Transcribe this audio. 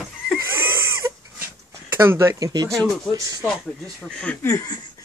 Comes back and hits you. Okay, look, let's stop it just for proof.